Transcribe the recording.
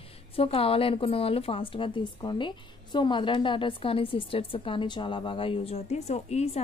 So కావాలి అనుకున్న వాళ్ళు ఫాస్ట్గా తీసుకోండి. So mother and daughters కానీ సిస్టర్స్ కానీ చాలా బాగా యూజ్ అవుతాయి. సో ఈ